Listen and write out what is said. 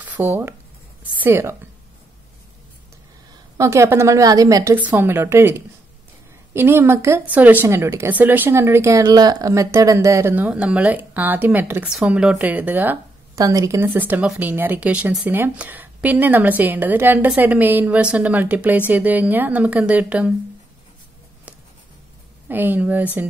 4 0. Okay, അപ്പം നമ്മൾ ആദ്യം മെട്രിക്സ് ഫോമിലോട്ട് എഴുതി. ഇനി നമുക്ക് സൊല്യൂഷൻ കണ്ടുപിടിക്കാം. സൊല്യൂഷൻ കണ്ടുപിടിക്കാനുള്ള മെത്തേഡ് എന്തായിരുന്നു? നമ്മൾ ആദ്യം മെട്രിക്സ് ഫോമിലോട്ട് എഴുതുക തന്നിരിക്കുന്ന system of linear ഇക്വേഷൻസിനെ. പിന്നെ നമ്മൾ ചെയ്യേണ്ടത് രണ്ട് സൈഡും എ ഇൻവേഴ്സ് കൊണ്ട് മൾട്ടിപ്ലൈ ചെയ്ത് കഴിഞ്ഞാൽ നമുക്ക് എന്ത് കിട്ടും? A inverse.